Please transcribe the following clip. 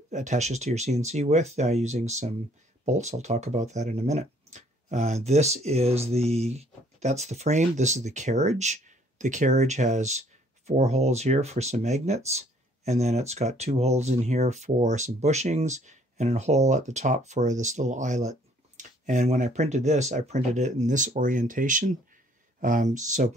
attaches to your CNC with using some bolts. I'll talk about that in a minute. That's the frame. This is the carriage. The carriage has four holes here for some magnets, and then it's got two holes in here for some bushings and a hole at the top for this little eyelet. And when I printed this, I printed it in this orientation. So